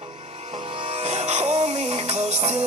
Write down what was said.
Hold me close till.